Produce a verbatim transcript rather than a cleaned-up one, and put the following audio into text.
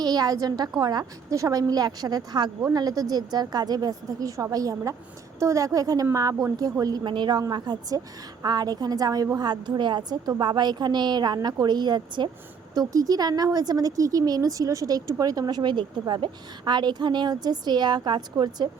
এই আয়োজনটা করা যে সবাই মিলে একসাথে থাকবো, নাহলে তো যে যার কাজে ব্যস্ত থাকি সবাই আমরা। তো দেখো এখানে মা বোনকে হোলি মানে রং মাখাচ্ছে, আর এখানে জামাইবাবু হাত ধরে আছে। তো বাবা এখানে রান্না করেই যাচ্ছে। তো কী কী রান্না হয়েছে, আমাদের কী কী মেনু ছিল সেটা একটু পরেই তোমরা সবাই দেখতে পাবে। আর এখানে হচ্ছে শ্রেয়া কাজ করছে।